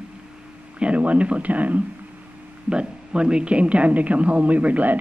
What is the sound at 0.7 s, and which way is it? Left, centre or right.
Speech, right.